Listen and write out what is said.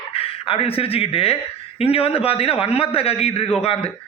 அப்படின்னு சிரிச்சுக்கிட்டு இங்கே வந்து பார்த்தீங்கன்னா வன்மத்தை கக்கிட்டு இருக்கு உட்காந்து.